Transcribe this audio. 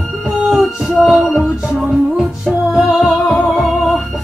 Mucho, mucho, mucho.